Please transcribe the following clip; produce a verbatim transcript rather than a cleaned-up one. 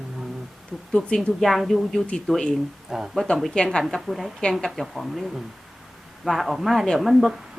ทุกทุกสิ่งทุกอย่างอยู่อยู่ที่ตัวเอง อ่า บ่ต้องไปแข่งขันกับผู้ใดแข่งกับเจ้าของเลย อืม ว่าออกมาแล้วมันบ่